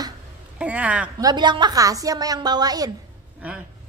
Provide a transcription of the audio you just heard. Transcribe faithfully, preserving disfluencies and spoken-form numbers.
Enak. Nggak bilang makasih sama yang bawain. Hah?